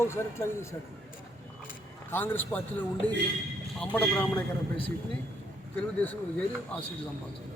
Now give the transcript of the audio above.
ఒకసారి ఇట్లాగే చేశాడు. కాంగ్రెస్ పార్టీలో ఉండి అంబటి బ్రాహ్మణ గారి అబ్బాయి సీట్ని తెలుగుదేశంలో చేరి ఆ సీటు సంపాదించుకున్నాడు.